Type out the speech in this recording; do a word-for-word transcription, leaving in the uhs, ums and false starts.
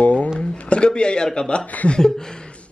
Taga B I R ka ba?